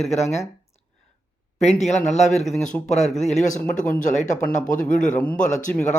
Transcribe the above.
இருக்கிறாங்க. பெயிண்டிங்கெல்லாம் நல்லாவே இருக்குதுங்க, சூப்பராக இருக்குது. எலிவேஷனுக்கு மட்டும் கொஞ்சம் லைட்டாக பண்ணால் போதும், வீடு ரொம்ப லட்சுமி கடை.